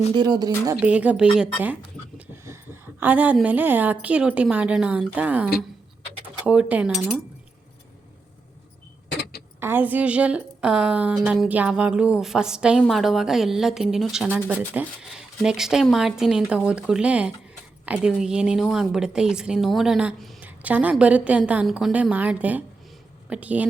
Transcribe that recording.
ಬೆಂದಿರೋದ್ರಿಂದ ಬೇಗ ಬೇಯುತ್ತೆ. ಅದಾದಮೇಲೆ ಅಕ್ಕಿ ರೊಟ್ಟಿ ಮಾಡೋಣ ಅಂತ ಹೊರಟೆ ನಾನು. ಆ್ಯಸ್ ಯೂಶ್ವಲ್ ನನಗೆ ಯಾವಾಗಲೂ ಫಸ್ಟ್ ಟೈಮ್ ಮಾಡೋವಾಗ ಎಲ್ಲ ತಿಂಡಿನೂ ಚೆನ್ನಾಗಿ ಬರುತ್ತೆ. ನೆಕ್ಸ್ಟ್ ಟೈಮ್ ಮಾಡ್ತೀನಿ ಅಂತ ಹೋದ ಕೂಡಲೇ ಅದು ಏನೇನೋ ಆಗಿಬಿಡುತ್ತೆ. ಈ ಸರಿ ನೋಡೋಣ, ಚೆನ್ನಾಗಿ ಬರುತ್ತೆ ಅಂತ ಅಂದ್ಕೊಂಡೆ ಮಾಡಿದೆ. ಬಟ್ ಏನು.